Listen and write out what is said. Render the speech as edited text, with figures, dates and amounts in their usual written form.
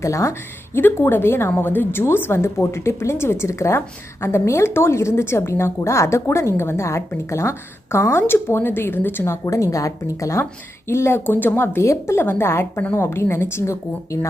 இது கூடவே நாம் வந்து ஜூஸ் வந்து போட்டுட்டு பிழிஞ்சு வச்சுருக்கிற அந்த மேல் தோல் இருந்துச்சு அப்படின்னா கூட அதை கூட நீங்கள் வந்து ஆட் பண்ணிக்கலாம். காஞ்சு போனது இருந்துச்சுன்னா கூட நீங்கள் ஆட் பண்ணிக்கலாம். இல்லை கொஞ்சமாக வேப்பிலை வந்து ஆட் பண்ணணும் அப்படின்னு நினச்சிங்க.